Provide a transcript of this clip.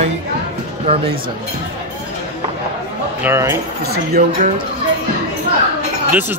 They're amazing. All right. You see yogurt. This is